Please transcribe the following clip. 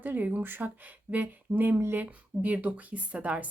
Ya yumuşak ve nemli bir doku hissedersiniz.